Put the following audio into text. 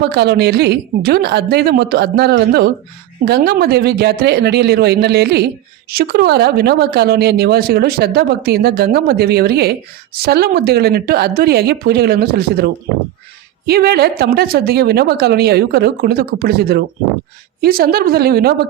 ಕಾಲೋನಿಯಲ್ಲಿ ಜೂನ್ 15 ಮತ್ತು 16ರಂದು ಗಂಗಮ್ಮ ದೇವಿ ಜಾತ್ರೆ ನಡೆಯಲಿರುವ ಹಿನ್ನೆಲೆಯಲ್ಲಿ ಶುಕ್ರವಾರ ವಿನೋಬ ಕಾಲೋನಿಯ ನಿವಾಸಿಗಳು ಶ್ರದ್ಧಾಭಕ್ತಿಯಿಂದ ಗಂಗಮ್ಮ ದೇವಿಯವರಿಗೆ ಸಲ್ಲಮುದ್ದೆಗಳನ್ನಿಟ್ಟು ಅದ್ದೂರಿಯಾಗಿ ಪೂಜೆಗಳನ್ನು ಸಲ್ಲಿಸಿದರು. ಈ ವೇಳೆ ತಮಟೆ ಸದ್ದಿಗೆ ವಿನೋಬ ಕಾಲೋನಿಯ ಯುವಕರು ಕುಣಿದು ಕುಪ್ಪಳಿಸಿದರು. ಈ ಸಂದರ್ಭದಲ್ಲಿ ವಿನೋಬ.